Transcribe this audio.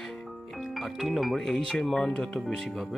আর 3 নম্বর, H এর মান যত বেশি পাবে।